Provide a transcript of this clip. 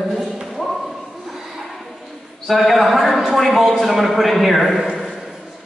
So I've got 120 volts that I'm going to put in here.